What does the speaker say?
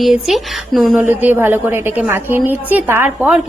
দিয়েছি, নুন হলুদ দিয়ে ভালো করে এটাকে মাখিয়ে নিচ্ছি। তারপর।